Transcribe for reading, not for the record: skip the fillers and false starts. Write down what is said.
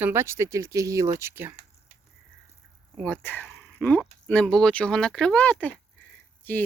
Бачите, тільки гілочки. От. Ну, не було чого накривати. Ті.